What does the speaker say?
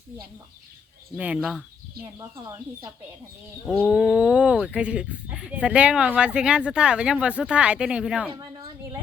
เขียนบอก แม่นบ่ แม่นบอกเขาว่าวันที่28หั่นเด้ โอ้เคยแสดงว่าวันสิงานสุดท้ายมันยังบ่สุดท้ายแต่นี่พี่น้อง ได้มานอนอีกแล้ว